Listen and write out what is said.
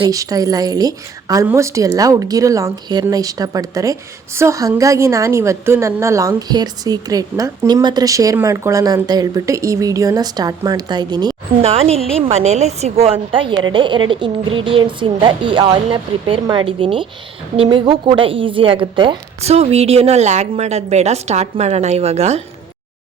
ಇಷ್ಟ ಇಲ್ಲ ಹೇಳಿ? ಆಲ್ಮೋಸ್ಟ್ ಎಲ್ಲ ಹುಡುಗಿರು ಲಾಂಗ್ ಹೇರ್ನ ಇಷ್ಟಪಡ್ತಾರೆ. ಸೊ ಹಾಗಾಗಿ ನಾನಿವತ್ತು ನನ್ನ ಲಾಂಗ್ ಹೇರ್ ಸೀಕ್ರೆಟ್ನ ನಿಮ್ಮ ಹತ್ರ ಶೇರ್ ಮಾಡ್ಕೊಳ್ಳೋಣ ಅಂತ ಹೇಳ್ಬಿಟ್ಟು ಈ ವಿಡಿಯೋನ ಸ್ಟಾರ್ಟ್ ಮಾಡ್ತಾ ಇದ್ದೀನಿ. ನಾನಿಲ್ಲಿ ಮನೇಲೇ ಸಿಗೋ ಅಂತ ಎರಡೇ ಎರಡು ಇಂಗ್ರೀಡಿಯೆಂಟ್ಸಿಂದ ಈ ಆಯಿಲ್ನ ಪ್ರಿಪೇರ್ ಮಾಡಿದ್ದೀನಿ. ನಿಮಗೂ ಕೂಡ ಈಸಿ ಆಗುತ್ತೆ. ಸೊ ವಿಡಿಯೋನ ಲ್ಯಾಗ್ ಮಾಡೋದು ಬೇಡ, ಸ್ಟಾರ್ಟ್ ಮಾಡೋಣ ಇವಾಗ.